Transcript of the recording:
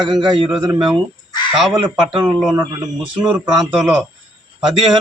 భాగంగా ఈ రోజున మేము కావలి పట్టణంలో ఉన్నటువంటి ముసునూరు ప్రాంతంలో 15